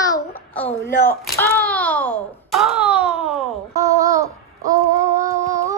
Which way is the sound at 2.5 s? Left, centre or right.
Centre.